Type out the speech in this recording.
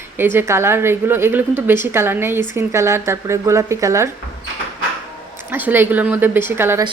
এই যে কালার, এগুলো কিন্তু বেশি কালার নেই, স্কিন কালার, তারপরে গোলাপি কালার। আসলে এগুলোর মধ্যে বেশি কালার।